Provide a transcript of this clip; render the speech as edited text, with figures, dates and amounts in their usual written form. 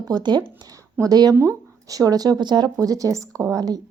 పోతే ఉదయము షోడశోపచార పూజ చేసుకోవాలి.